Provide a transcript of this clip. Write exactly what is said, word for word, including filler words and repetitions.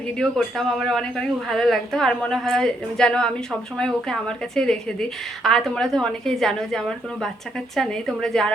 Video করতাম, আমার অনেক অনেক ভালো লাগতো। আর মনে হয় যেন আমি সবসময় ওকে আমার কাছেই রেখে দিই। আর তোমরা তো অনেকেই জানো যে আমার কোনো বাচ্চা কাচ্চা নেই। তোমরা যারা।